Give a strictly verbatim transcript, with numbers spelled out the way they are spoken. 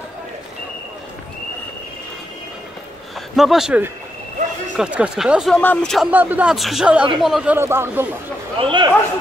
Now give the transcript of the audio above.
Nə baş verir? Qaç, qaç, qaç. Sonra mən mükəmməl bir dənə çıxış elədim, ona görə dağıdırlar.